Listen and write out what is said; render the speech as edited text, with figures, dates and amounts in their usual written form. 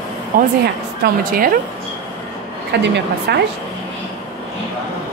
R$ 11. Toma o dinheiro. Cadê minha passagem?